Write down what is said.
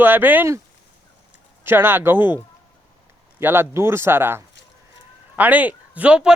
Soybean, चणा, गहू याला दूर सारा. आणि जोपर्यंत.